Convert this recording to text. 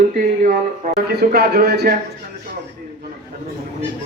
Union কিছু কাজ রয়েছে।